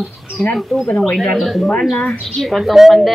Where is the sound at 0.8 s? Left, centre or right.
Left.